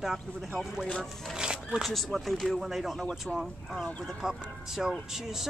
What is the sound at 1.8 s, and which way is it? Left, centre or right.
Speech, centre.